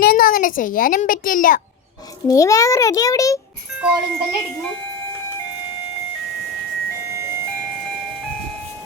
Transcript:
ഒന്നും അങ്ങനെ ചെയ്യാനും പറ്റില്ല. നീ വേഗം റെഡി ആവടി. കോളിംഗ് ബെല്ലടിക്കുന്നു.